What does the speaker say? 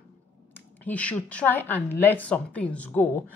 He should try and let some things go.